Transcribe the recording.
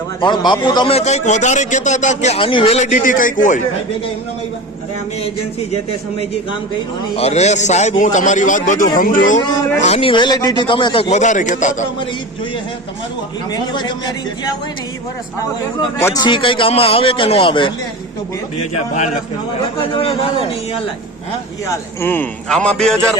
પણ બાપુ, તમે કંઈક વધારે કહેતા હતા કે આની વેલિડિટી કંઈક હોય. અરે, અમે એજન્સી જે તે સમયે જે કામ કર્યું ને અરે સાહેબ, હું તમારી વાત બધું સમજુ. આની વેલિડિટી તમે કંઈક વધારે કહેતા હતા. અમારે ઈ જ જોઈએ છે તમારું. મેન્યુફેક્ચરિંગ થયા હોય ને એ વર્ષના હોય, હું તમને પછી કંઈક આમાં આવે કે ન આવે? 2012 લખેલું. એક જ વર્ષ હાલે ને ઈ હાલે. ઈ હાલે. આમાં 2000.